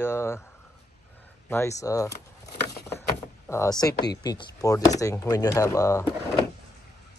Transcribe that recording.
Nice safety feature for this thing when you have a.